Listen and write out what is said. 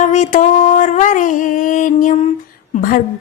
సవితోర్వరేణ్యం.